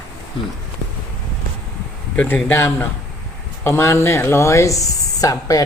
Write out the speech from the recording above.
จ๋นเถิงด้ามเนาะ ประมาณเนี่ย 138